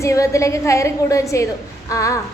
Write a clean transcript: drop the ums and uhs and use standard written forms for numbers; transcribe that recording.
ജീവിതത്തിലേക്ക് കയറിക്കൂടുകയും ചെയ്തു. ആ.